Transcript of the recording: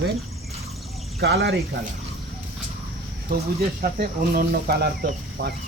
কালারই কালার, সবুজের সাথে অন্য অন্য কালার তো পাচ্ছি।